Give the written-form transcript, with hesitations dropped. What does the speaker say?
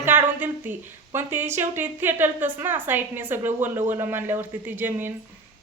काढून दिलती, पण ती शेवटी थेटलतच ना साईडने सगळं ओलं ओलं मानल्यावरती ती जमीन.